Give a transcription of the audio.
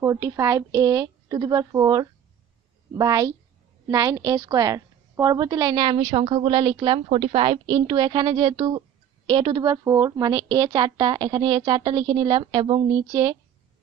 45a to the power 4 by 9a square। পরবর্তী লাইনে আমি সংখ্যাগুলো লিখলাম 45 ইন্টু, এখানে যেহেতু a to the power 4 মানে এ চারটা, এখানে এ চারটা লিখে নিলাম এবং নিচে।